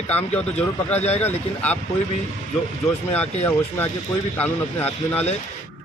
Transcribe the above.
काम किया हो तो जरूर पकड़ा जाएगा, लेकिन आप कोई भी जोश में आके या होश में आके कोई भी कानून अपने हाथ में ना ले।